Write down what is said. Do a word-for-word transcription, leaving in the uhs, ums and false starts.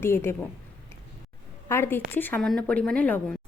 দিয়ে দেব। আর দিচ্ছি সামান্য পরিমাণে লবণ।